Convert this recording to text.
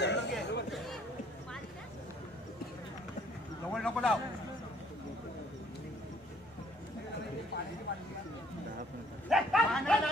जवळ नको जाऊ.